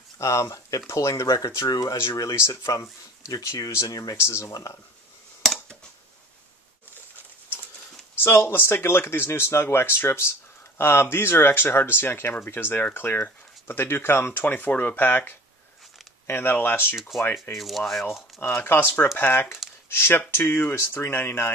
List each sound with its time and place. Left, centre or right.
0.2 s speech: left
2.3 s speech: left
3.7 s speech: left
8.2 s speech: left
17.6 s speech: centre
18.6 s speech: left